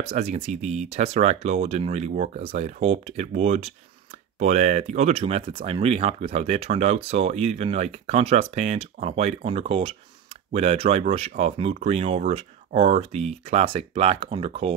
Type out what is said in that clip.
As you can see, the Tesseract glow didn't really work as I had hoped it would. But the other two methods, I'm really happy with how they turned out. So even like contrast paint on a white undercoat with a dry brush of Moot Green over it, or the classic black undercoat.